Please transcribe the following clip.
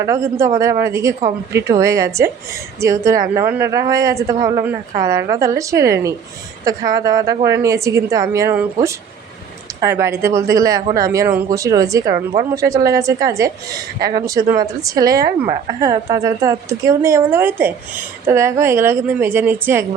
কিন্তু আমাদের আবার এদিকে কমপ্লিট হয়ে গেছে। যেহেতু রান্নাবান্নাটা হয়ে গেছে, তো ভাবলাম না খাওয়া দাওয়াটা তাহলে সেরে নিই। তো খাওয়া দাওয়াটা করে নিয়েছি কিন্তু আমি আর অঙ্কুশ। আর বাড়িতে বলতে গেলে এখন আমি আর অঙ্কুশই রয়েছি, কারণ বরমশাই চলে গেছে কাজে। এখন শুধুমাত্র ছেলে আর মা, হ্যাঁ, তাছাড়া তো আর তো কেউ নেই আমাদের বাড়িতে। তো দেখো এগুলো কিন্তু মেজে নিচ্ছি একবার।